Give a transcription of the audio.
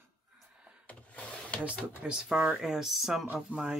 As far as some of my